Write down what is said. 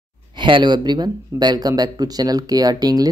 Hello everyone, welcome back to channel KRT English.